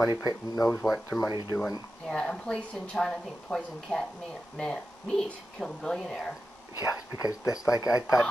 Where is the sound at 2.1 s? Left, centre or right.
Centre.